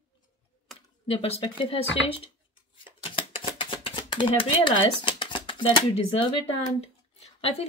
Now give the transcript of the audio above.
Their perspective has changed. They have realized that you deserve it, and I feel